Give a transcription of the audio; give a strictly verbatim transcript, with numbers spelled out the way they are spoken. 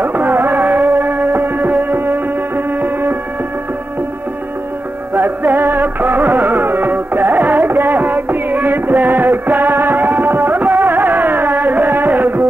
పద.